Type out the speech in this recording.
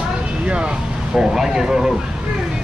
哦，来个好好。